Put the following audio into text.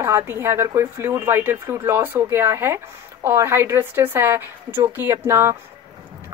बढ़ाती हैं अगर कोई fluid, vital fluid loss हो गया है। और हाइड्रेस्टिस है जो कि अपना